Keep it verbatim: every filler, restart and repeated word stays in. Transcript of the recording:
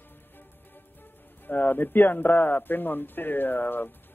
அஹ், நித்யா என்ற பெண் வந்து.